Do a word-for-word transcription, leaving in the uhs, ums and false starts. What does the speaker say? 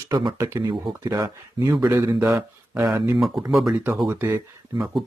ಮಟ್ಟಕ್ಕೆ ನೀವು ಹೋಗ್ತೀರಾ. ನೀವು ಬೆಳೆಯೋದ್ರಿಂದ ಆ, ನಿಮ್ಮ ಕುಟುಂಬ ಬೆಳೀತಾ ಹೋಗುತ್ತೆ. ನಿಮ್ಮ ಕುಟುಂಬ.